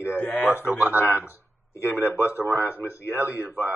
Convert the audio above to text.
That Busta Rhymes. He gave me that Busta Rhymes, Missy Elliott vibe.